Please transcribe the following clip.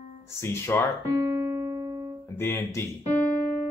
C sharp, and then D.